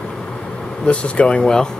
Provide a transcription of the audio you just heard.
This is going well.